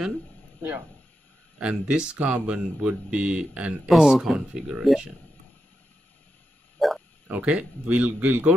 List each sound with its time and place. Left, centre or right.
1.6 s a man's voice: right
3.9 s speech: centre
6.8 s frog: centre
7.2 s a man's voice: right